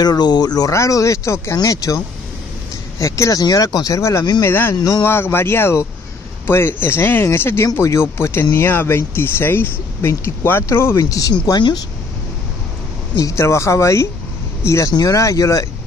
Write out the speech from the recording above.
Pero lo raro de esto que han hecho es que la señora conserva la misma edad, no ha variado. Pues en ese tiempo yo pues tenía 26, 24, 25 años y trabajaba ahí. Y la señora, yo la,